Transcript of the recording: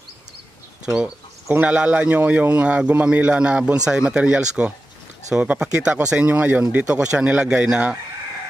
So kung naalala nyo yung gumamela na bonsai materials ko, so ipapakita ko sa inyo ngayon, dito ko siya nilagay na.